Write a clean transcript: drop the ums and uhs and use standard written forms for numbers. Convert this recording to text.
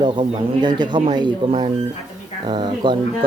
รอความหวังยังจะเข้ามาอีกประมาณ ก่อน